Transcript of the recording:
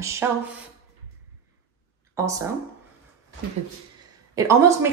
Shelf also. It almost makes